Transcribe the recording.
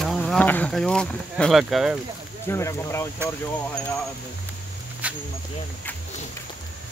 Me cayó. En la cabeza. Hubiera comprado un short yo allá en una tienda.